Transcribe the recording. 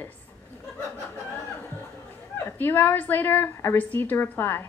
A few hours later, I received a reply.